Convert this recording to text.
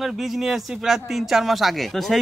বীজ নিয়ে এসেছি প্রায় 3-4 মাস আগে। তো সেই